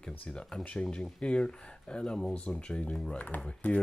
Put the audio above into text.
You can see that I'm changing here, and I'm also changing right over here.